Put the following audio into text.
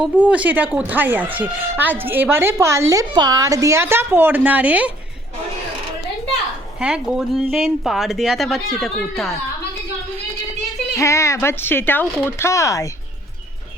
তবুও সেটা কোথায় আছে? আজ এবারে পারলে পাড় দেওয়াটা পড় না রে। হ্যাঁ, গোল্ডেন পাড় দেওয়াটা, বাট সেটা কোথায়? হ্যাঁ, বাট সেটাও কোথায়?